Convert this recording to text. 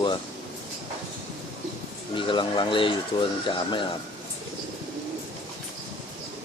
มีกำลังลังเลอยู่ตัวนึงจะอาบไม่อาบ